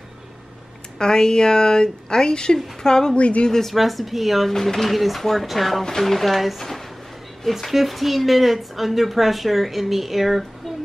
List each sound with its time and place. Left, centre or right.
0.9 s a woman's voice: centre
3.2 s speech: left
3.4 s a woman's voice: centre
3.7 s speech: centre
4.5 s a woman's voice: centre
4.8 s a woman's voice: centre